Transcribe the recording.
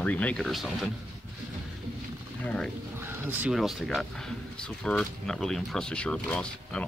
Remake it or something. All right, let's see what else they got. So far, not really impressed with Shiarth Ross. I don't